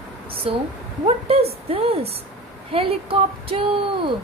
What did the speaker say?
So, what is this? Helicopter.